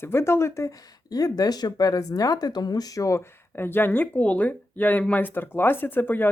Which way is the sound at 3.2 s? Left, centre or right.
Left.